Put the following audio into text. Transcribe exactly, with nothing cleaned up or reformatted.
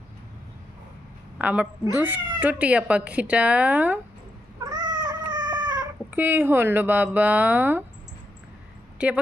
আমার দুষ্ট টিয়া পাখিটা কি হলো বাবা? টিয়া।